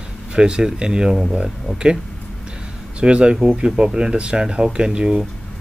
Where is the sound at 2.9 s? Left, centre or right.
Right.